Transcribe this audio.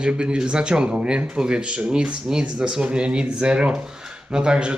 Żeby nie zaciągał, nie? Powietrze. Nic, nic, dosłownie nic, zero. No także.